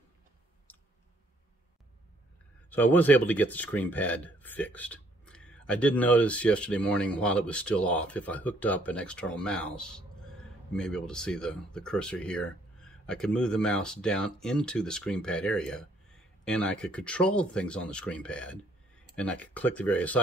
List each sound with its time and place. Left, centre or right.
2.7 s speech: centre